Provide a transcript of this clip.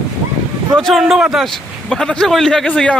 প্রচন্ড বাতাস, বাতাসে কইলিয়া গেছে গিয়া।